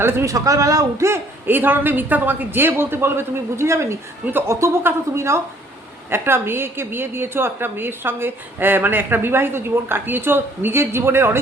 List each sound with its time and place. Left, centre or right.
0.0 s speech: right
0.3 s a man's voice: right
1.5 s a woman's voice: right